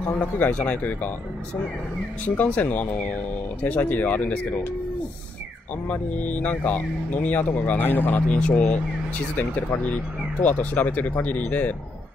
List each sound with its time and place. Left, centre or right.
0.2 s speech: centre
2.2 s speech: left
5.9 s speech: left
9.8 s speech: left